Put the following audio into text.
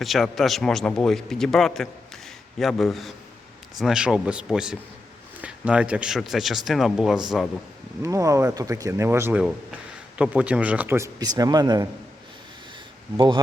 Хоча теж можна було їх підібрати. Я би знайшов би спосіб, навіть якщо ця частина була ззаду. Ну, але то таке, неважливо. То потім вже хтось після мене.